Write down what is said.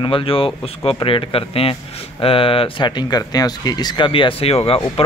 Manual जो उसको operate करते हैं, सेटिंग करते हैं उसकी, इसका भी ऐसे ही होगा। ऊपर।